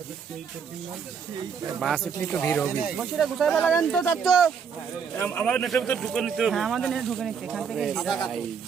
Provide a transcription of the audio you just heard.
মাছ উঠলে একটু ভিড় হবে। বসিটা গুছাই ফেলা দেন তো তার তো। আমার নেটের ভিতর ঢুকে নিতে হবে। হ্যাঁ, আমাদের নেট ঢুকে নিচ্ছে এখান থেকে। ভাই।